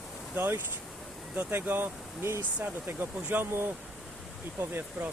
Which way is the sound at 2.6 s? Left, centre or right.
Right.